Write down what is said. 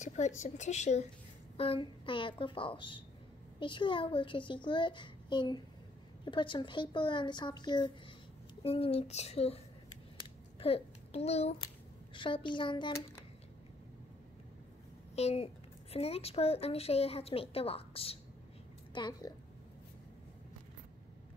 To put some tissue on Niagara Falls. Basically how it works is you glue it and you put some paper on the top here, then you need to put blue Sharpies on them. And for the next part, I'm going to show you how to make the rocks down here.